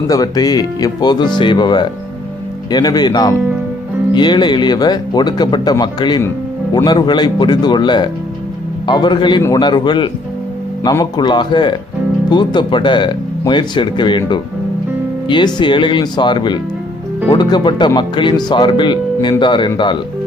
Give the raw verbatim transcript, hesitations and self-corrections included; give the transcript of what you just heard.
தகுந்தவற்றை எப்போதும் செய்பவர். எனவே நாம் ஏழை எளியவர், ஒடுக்கப்பட்ட மக்களின் உணர்வுகளை புரிந்து கொள்ள, அவர்களின் உணர்வுகள் நமக்குள்ளாக புகுத்தப்பட முயற்சி எடுக்க வேண்டும். இயேசு ஏழைகளின் சார்பில், ஒடுக்கப்பட்ட மக்களின் சார்பில் நின்றார் என்றால்.